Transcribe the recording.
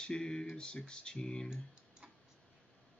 2, 16.